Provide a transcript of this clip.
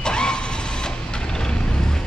(no speech)